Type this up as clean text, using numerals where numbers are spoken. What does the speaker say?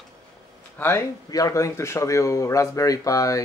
Hi, we are going to show you Raspberry Pi